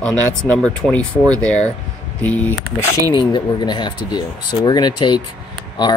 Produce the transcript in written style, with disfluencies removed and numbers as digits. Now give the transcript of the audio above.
On that's number 24 there, the machining that we're going to have to do. So we're going to take our